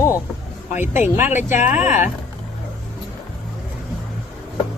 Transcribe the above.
หอยเต่งมากเลยจ้า